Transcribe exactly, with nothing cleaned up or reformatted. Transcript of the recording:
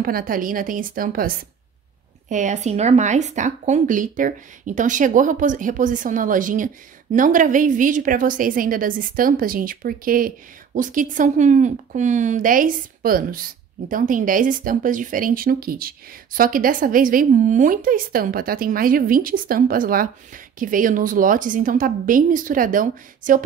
Natalina, tem estampas, é, assim, normais, tá? Com glitter. Então, chegou a reposição na lojinha. Não gravei vídeo pra vocês ainda das estampas, gente, porque os kits são com, com dez panos. Então, tem dez estampas diferentes no kit. Só que dessa vez veio muita estampa, tá? Tem mais de vinte estampas lá que veio nos lotes, então tá bem misturadão. Se eu